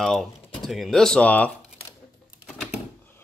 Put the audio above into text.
Now, taking this off,